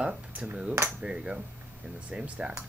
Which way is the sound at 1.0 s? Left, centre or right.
Centre.